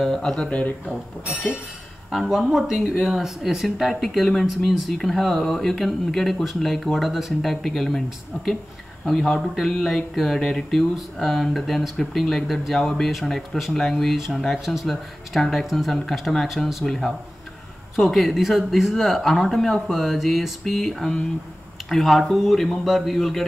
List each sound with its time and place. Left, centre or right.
0.2 s speech: centre
0.5 s speech: left
2.0 s speech: centre
3.6 s speech: centre
4.6 s speech: centre
9.2 s speech: centre
16.8 s speech: centre